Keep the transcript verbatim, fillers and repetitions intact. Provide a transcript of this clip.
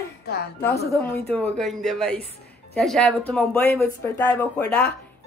Tá. Nossa, eu tô muito louca ainda, mas já já eu vou tomar um banho, vou despertar, eu vou acordar.